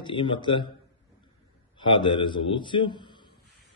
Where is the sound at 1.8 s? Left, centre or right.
Centre.